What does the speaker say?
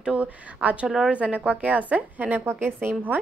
আঁচলৰ যেনেকুৱাকৈ আছে সেনেকুৱাকৈ ছেইম হয়।